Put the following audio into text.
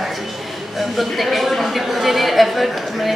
প্রত্যেকে দীপুঞ্জলির এফর্ট মানে।